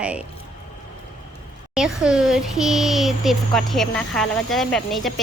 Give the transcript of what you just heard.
นี่คือที่ติดสกอตเทปนะคะ แล้วก็จะได้แบบนี้จะเป็น